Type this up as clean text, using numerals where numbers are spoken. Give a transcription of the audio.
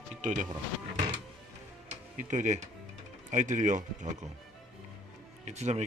行っといで、ほら。行っといで。空いてるよ、ジャー君。いつでも。